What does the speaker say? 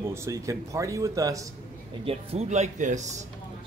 So you can party with us and get food like this.